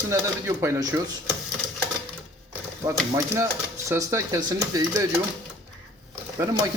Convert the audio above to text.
Sizinle de video paylaşıyoruz. Bakın makine seste kesinlikle iddia ediyorum. Benim makine